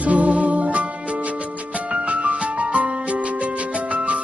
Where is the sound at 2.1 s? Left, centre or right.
Right.